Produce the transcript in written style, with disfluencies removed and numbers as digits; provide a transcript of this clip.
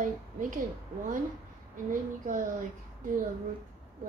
Make it 1, and then you gotta like do the root.